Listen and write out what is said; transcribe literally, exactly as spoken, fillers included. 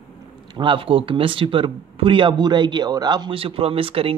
आपको केमिस्ट्री पर पूरी अबूर आएगी और आप मुझसे प्रॉमिस करेंगे।